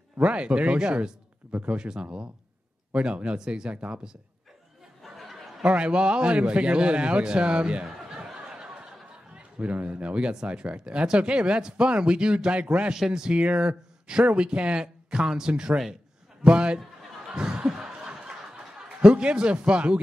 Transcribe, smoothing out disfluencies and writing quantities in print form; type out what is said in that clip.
Right, there you go. But kosher is not halal. Wait, no, it's the exact opposite. All right, well, I'll let him figure that out. Yeah. We don't really know. We got sidetracked there. That's okay, but that's fun. We do digressions here. Sure, we can't concentrate, but who gives a fuck? Who